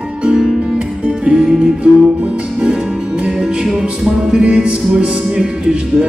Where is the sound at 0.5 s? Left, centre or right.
Right.